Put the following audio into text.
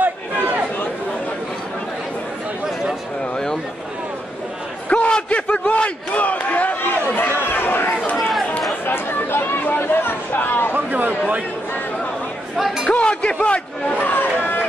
There I am. Come on, Gifford, boy! Come on, Gifford! Come on, boy! Come on, Gifford!